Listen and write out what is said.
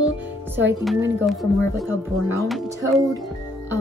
So I think I'm gonna go for more of like a brown toned.